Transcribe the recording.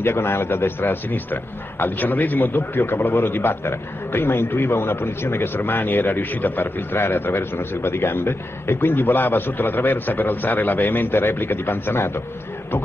Diagonale da destra a sinistra. Al 19° doppio capolavoro di Battara. Prima intuiva una punizione che Sormani era riuscito a far filtrare attraverso una selva di gambe e quindi volava sotto la traversa per alzare la veemente replica di Panzanato. Poco